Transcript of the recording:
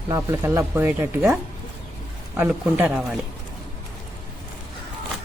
లోపలికల్లా పోయేటట్టుగా అలుక్కుంటా రావాలి.